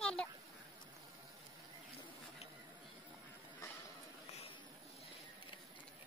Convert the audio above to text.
ಎರಡು.